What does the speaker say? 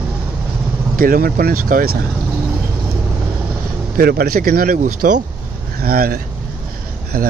Que el hombre pone en su cabeza. Pero parece que no le gustó a la